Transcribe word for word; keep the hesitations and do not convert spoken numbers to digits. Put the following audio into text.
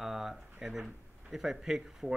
Uh, and then if I pick four.